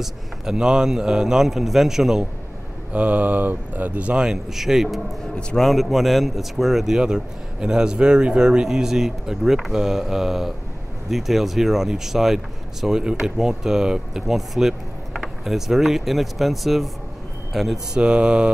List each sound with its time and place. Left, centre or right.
0.0 s a man's voice: centre
2.9 s a man's voice: right; by 17.7 s centre
17.9 s a man's voice: centre